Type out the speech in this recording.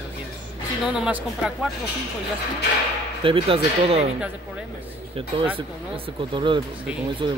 Si no, nomás compra 4 o 5 y ya está. Te evitas de todo. Te evitas de problemas. De todo ese cotorreo de, como eso de.